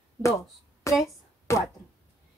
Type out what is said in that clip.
2, 3, 4.